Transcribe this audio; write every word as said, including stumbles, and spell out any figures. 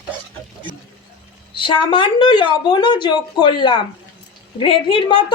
সামান্য লবণও যোগ করলাম। গ্রেভির মতো।